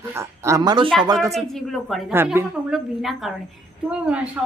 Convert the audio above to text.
আমারও সবার কাছে যেগুলো করে, হ্যাঁ, ওগুলো বিনা কারণে তুমি।